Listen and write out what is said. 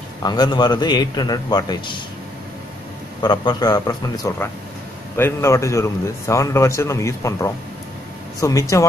அங்கேருந்து வர்றது 800 வாட்டேஜ். ஒரு அப்ராக்சிமேட்லி சொல்கிறேன். 800 வாட்டேஜ் வரும்போது 700 வாட்டேஜ் நம்ம யூஸ் பண்ணுறோம். ஸோ மிச்சம்.